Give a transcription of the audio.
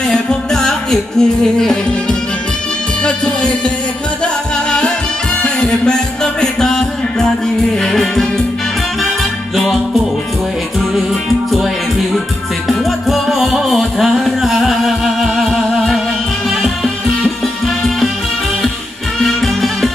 ผมดังอีกที และช่วยเสกคาถา ให้แฟนและเมตตาปราณี หลวงปู่ช่วยทีช่วยทีสิทธิวัดโพธาราม